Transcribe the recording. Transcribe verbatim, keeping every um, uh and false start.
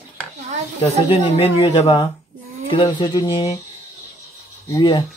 자, 세준이 맨 위에 잡아. 그 다음에 세준이 위에.